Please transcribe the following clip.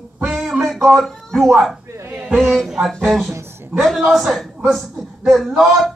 Pay, make God do what? Pay attention. Then the Lord said, verse 16, the Lord.